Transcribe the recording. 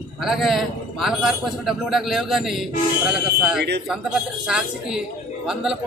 అలాగే మాల కార్పొరేషన్ డబ్బులు కూడా లేవు, కానీ వాళ్ళ సొంత పత్రిక సాక్షికి వందల.